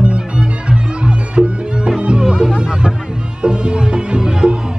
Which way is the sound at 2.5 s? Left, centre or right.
Centre.